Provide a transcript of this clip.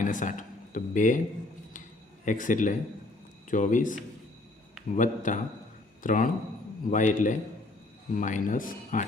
-8. તો 2 એક્સ એટલે 24 વત્તા 3 વાય એટલે -8.